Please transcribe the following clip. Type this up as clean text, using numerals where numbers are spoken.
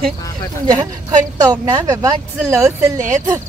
เดี๋ยวคนตกนะแบบว่าสโลสเลส